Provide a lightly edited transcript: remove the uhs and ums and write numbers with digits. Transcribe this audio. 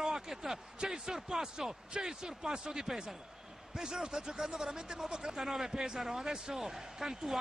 Hackett, c'è il sorpasso, c'è il sorpasso di Pesaro. Pesaro sta giocando veramente in modo 9 Pesaro, adesso Cantù.